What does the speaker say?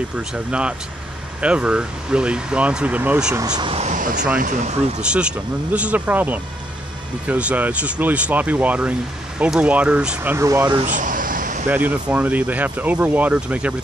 Have not ever really gone through the motions of trying to improve the system. And this is a problem because it's just really sloppy watering, overwaters, underwaters, bad uniformity. They have to overwater to make everything